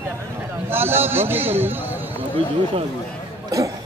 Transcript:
لالا وکی۔ بابے جوش آ گئی۔